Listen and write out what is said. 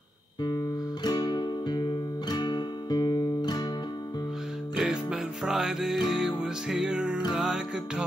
If Man Friday was here, I could talk.